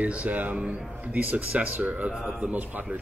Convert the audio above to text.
Is the successor of the most popular.